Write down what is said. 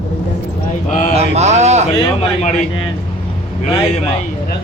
ભાઈ, કરજો મારી માડી. ભેળી લેજે માં.